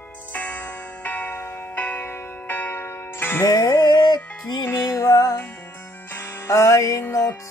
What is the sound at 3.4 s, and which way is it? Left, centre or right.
Music, left.